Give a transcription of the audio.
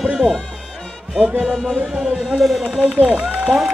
Primo. Ok, las madrinas, jalen el aplauso.